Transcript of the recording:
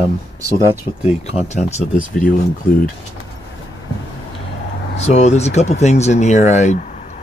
So that's what the contents of this video include. So there's a couple things in here I